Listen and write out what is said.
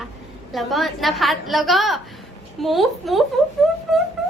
แล้วก็นภัสแล้วก็ move move move move move.